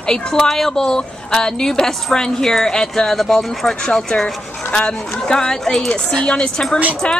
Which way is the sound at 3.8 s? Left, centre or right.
Centre.